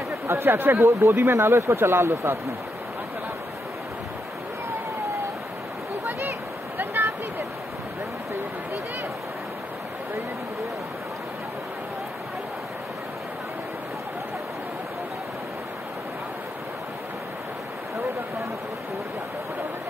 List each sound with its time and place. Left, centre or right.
0.3 s speech: right
1.3 s speech: right
6.8 s a sound: right